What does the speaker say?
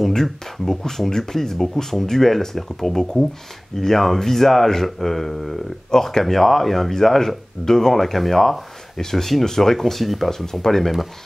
Dupes, beaucoup sont duplices, beaucoup sont duels. C'est-à-dire que pour beaucoup, il y a un visage hors caméra et un visage devant la caméra, et ceux-ci ne se réconcilient pas, ce ne sont pas les mêmes.